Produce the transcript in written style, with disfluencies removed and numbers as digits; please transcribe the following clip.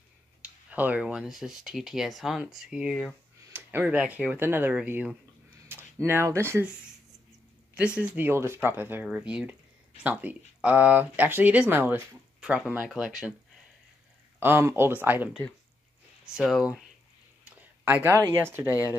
Hello everyone, this is TTS Haunts here, and we're back here with another review. Now, this is the oldest prop I've ever reviewed. It's not the, actually it is my oldest prop in my collection. Oldest item too. So, I got it yesterday at